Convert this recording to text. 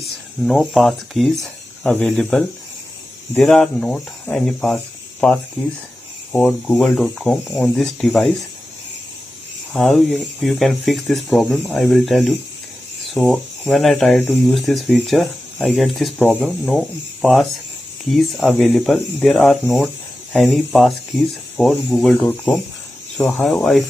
No passkeys available. There are not any passkeys for google.com on this device. How you can fix this problem, I will tell you. So when I try to use this feature, I get this problem: no passkeys available. There are not any passkeys for google.com. So how I